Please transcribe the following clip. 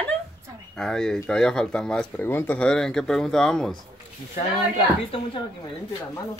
Ay, y todavía faltan más preguntas. A ver, ¿en qué pregunta vamos? Quizá un trapito, mucho, para que me limpie las manos.